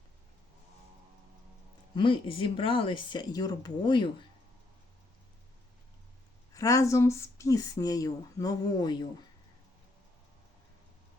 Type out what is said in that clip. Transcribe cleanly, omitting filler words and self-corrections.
Ми зібралися юрбою разом з піснею новою.